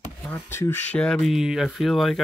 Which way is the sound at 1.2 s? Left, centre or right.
Centre.